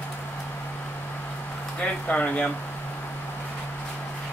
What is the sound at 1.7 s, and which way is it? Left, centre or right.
Speech, left.